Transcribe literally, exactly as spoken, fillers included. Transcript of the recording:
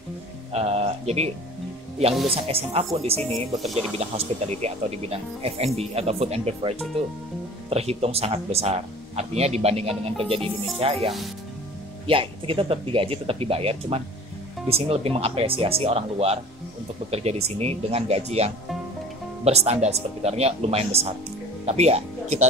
Uh, jadi yang lulusan S M A pun di sini bekerja di bidang hospitality atau di bidang F and B atau food and beverage itu terhitung sangat besar. Artinya dibandingkan dengan kerja di Indonesia yang ya itu kita tetap digaji, tetap dibayar, cuman di sini lebih mengapresiasi orang luar untuk bekerja di sini dengan gaji yang berstandar seperti itu, artinya lumayan besar. Tapi ya kita.